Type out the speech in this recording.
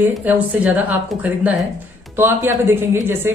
या उससे ज्यादा आपको खरीदना है तो आप यहाँ पे देखेंगे जैसे।